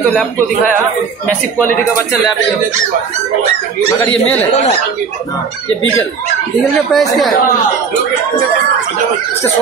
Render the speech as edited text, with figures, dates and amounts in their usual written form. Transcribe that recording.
तो लैब को दिखाया, मैसिव क्वालिटी का बच्चा लैब है, मगर ये मेल है, ये बीगल। बीगल का प्राइस क्या है?